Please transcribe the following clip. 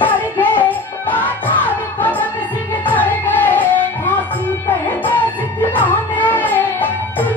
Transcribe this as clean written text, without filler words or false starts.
चढ़ गए, आजाद भगत सिंह चढ़ गए, फांसी पे देश दीवाने।